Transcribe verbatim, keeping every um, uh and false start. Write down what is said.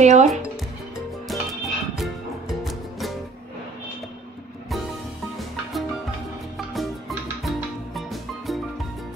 Layer.